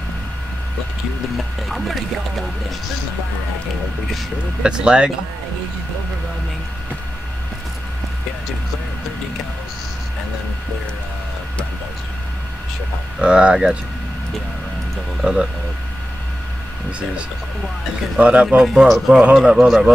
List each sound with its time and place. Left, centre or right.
1.6 s speech: centre
4.6 s speech: centre
13.2 s speech: centre
18.2 s a man's voice: right
18.6 s speech: centre